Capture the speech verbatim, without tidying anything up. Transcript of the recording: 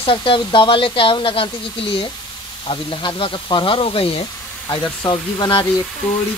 सकते हैं अभी दवा लेके आया हूँ नागांती जी के लिए। अभी नहा धोवा के फरहर हो गई है। इधर सब्जी बना रही है तोड़ी।